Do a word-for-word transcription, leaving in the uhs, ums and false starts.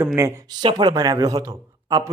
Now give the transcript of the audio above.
કાર્યક્રમને સફળ બનાવ્યો હતો. આ.